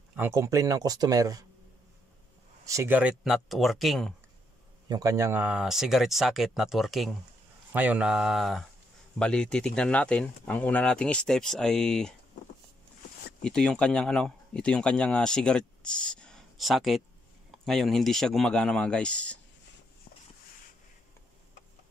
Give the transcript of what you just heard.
Ang complaint ng customer, cigarette not working. Yung kanyang cigarette socket not working. Ngayon, bali titignan natin. Ang una nating steps ay ito yung kanyang cigarette socket. Ngayon hindi siya gumagana mga guys.